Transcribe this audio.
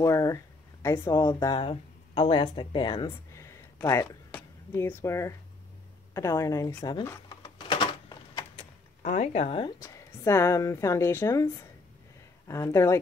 I saw the elastic bands, but these were $1.97. I got some foundations. They're like